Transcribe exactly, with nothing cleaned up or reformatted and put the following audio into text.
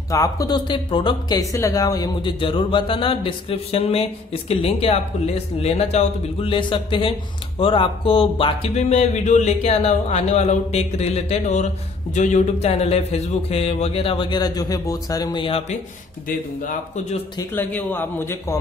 तो आपको दोस्तों ये प्रोडक्ट कैसे लगा ये मुझे जरूर बताना। डिस्क्रिप्शन में इसकी लिंक है, आपको ले लेना चाहो तो बिल्कुल ले सकते हैं। और आपको बाकी भी मैं वीडियो लेके आना आने वाला हूँ टेक रिलेटेड, और जो यूट्यूब चैनल है, फेसबुक है वगैरह वगैरह जो है बहुत सारे मैं यहाँ पे दे दूंगा। आपको जो ठीक लगे वो आप मुझे।